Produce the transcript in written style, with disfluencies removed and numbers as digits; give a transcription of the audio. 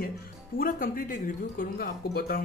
पूरा कंप्लीट एक रिव्यू करूंगा, आपको बताऊंगा।